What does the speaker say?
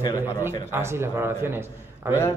Valoraciones. Ah, sí, las valoraciones. A ver.